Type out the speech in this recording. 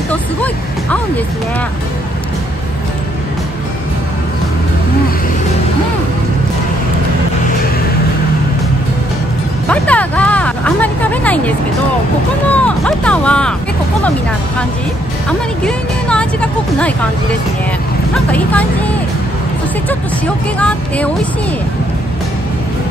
とすごい合うんですね。バターがあんまり食べないんですけど、ここのバターは結構好みな感じ。あんまり牛乳の味が濃くない感じですね。なんかいい感じ。そしてちょっと塩気があって美味しい。